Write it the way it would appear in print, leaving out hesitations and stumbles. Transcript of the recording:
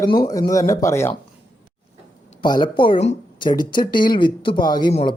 എന്ന് തന്നെ പറയാം. പലപ്പോഴും ചെടിച്ചട്ടിയിൽ വിത്ത് പാകി.